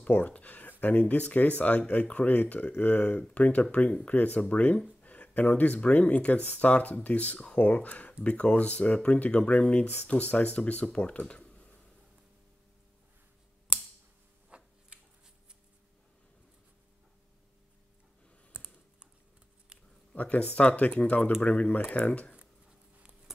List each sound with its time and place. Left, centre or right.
0.0 s speech: left
14.5 s a sound: right
18.5 s computer keyboard: right
20.2 s speech: left